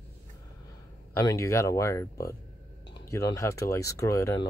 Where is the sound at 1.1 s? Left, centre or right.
Centre.